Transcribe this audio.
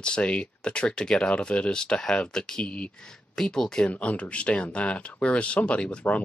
Say the trick to get out of it is to have the key. People can understand that, whereas somebody with Ronald